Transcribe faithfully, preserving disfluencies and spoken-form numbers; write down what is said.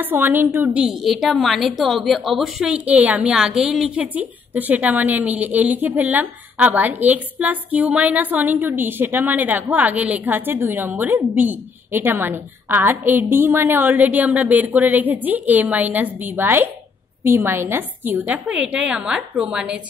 One into D, এটা মানে তো অবশ্যই এ, আমি আগেই লিখেছি, তো সেটা মানে আমি এ লিখে ফেললাম। আবার X plus Q minus one into D, সেটা মানে দেখো আগে লেখা আছে দুই নম্বরে বি, এটা মানে। আর এই ডি মানে অলরেডি আমরা বের করে রেখেছি A minus B by P minus Q. দেখো, এটাই আমার প্রমাণে।